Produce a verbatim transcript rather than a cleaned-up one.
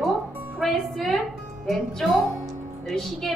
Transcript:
프레스 왼쪽 시계.